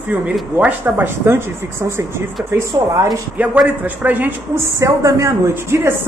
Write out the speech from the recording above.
Filme. Ele gosta bastante de ficção científica, fez Solaris e agora ele traz pra gente O Céu da Meia-Noite. Direção